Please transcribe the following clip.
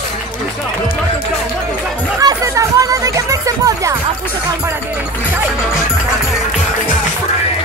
Άσε τα γόνατα και παίξε πόδια, αφού σε κάνουν παρατηρήσεις.